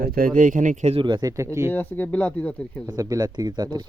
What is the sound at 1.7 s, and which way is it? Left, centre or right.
Speech, left.